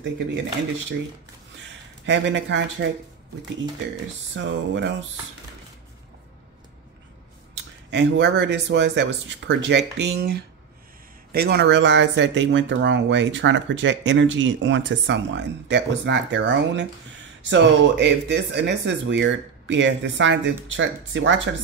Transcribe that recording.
They could be in the industry. Having a contract with the ethers. So what else? And whoever this was that was projecting, they're going to realize that they went the wrong way, trying to project energy onto someone that was not their own. So if this, and this is weird. Yeah, the sign, see, why I try to